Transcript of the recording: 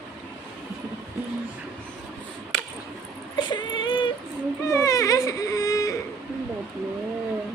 बापले.